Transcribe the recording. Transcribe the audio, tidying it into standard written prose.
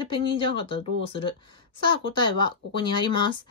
ペンギンじゃなかったらどうする？さあ答えはここにあります。